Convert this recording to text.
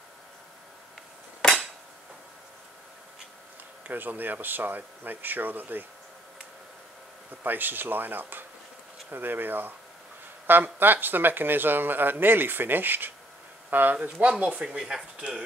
Goes on the other side. Make sure that the bases line up. So there we are. That's the mechanism nearly finished. There's one more thing we have to do.